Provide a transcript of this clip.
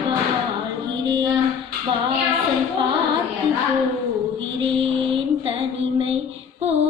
வாழ்கிறேன், வாசல் பார்த்து போகிறேன், தனிமை.